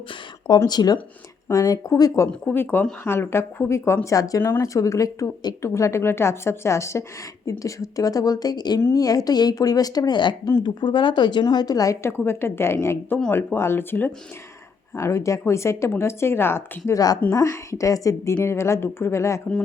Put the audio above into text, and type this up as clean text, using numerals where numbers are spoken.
কম ছিল, মানে খুবই কম, খুবই কম, আলোটা খুবই কম, যার জন্য মানে ছবিগুলো একটু একটু ঘোলাটে ঘোলাটে আবছা আবছা আসছে। কিন্তু সত্যি কথা বলতে এমনি হয়তো এই পরিবেশটা মানে একদম দুপুরবেলা তো, ওই জন্য হয়তো লাইটটা খুব একটা দেয়নি, একদম অল্প আলো ছিল। আর ওই দেখো ওই সাইডটা মনে হচ্ছে রাত, কিন্তু রাত না, এটা হচ্ছে দিনের বেলা, দুপুরবেলা এখন।